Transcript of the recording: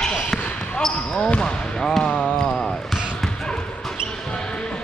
Oh my gosh.